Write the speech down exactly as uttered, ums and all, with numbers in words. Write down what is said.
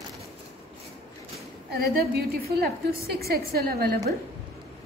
Another beautiful up to six X L available.